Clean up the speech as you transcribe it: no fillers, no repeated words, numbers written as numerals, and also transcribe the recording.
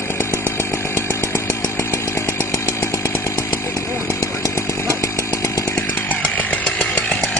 (no speech)